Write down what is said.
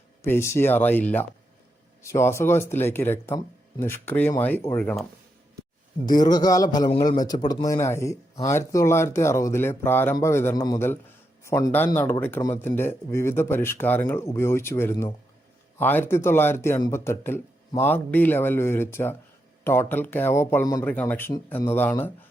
പേശീ അറ ഇല്ല. ശ്വാസകോശത്തിലേക്ക് രക്തം നിഷ്ക്രിയമായി ഒഴുകണം. ദീർഘകാല ഫലങ്ങൾ മെച്ചപ്പെടുത്തുന്നതിനായി 1960-ലെ പ്രാരംഭ വിതരണം മുതൽ ഫൊണ്ടാൻ നടപടിക്രമത്തിൻ്റെ വിവിധ പരിഷ്കാരങ്ങൾ ഉപയോഗിച്ചു വരുന്നു. 1988-ൽ mark D level വിവരിച്ച ടോട്ടൽ കാവോ പൾമണറി കണക്ഷൻ എന്നതാണ്.